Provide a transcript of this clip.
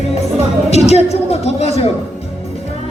피켓 조금만 더 가세요.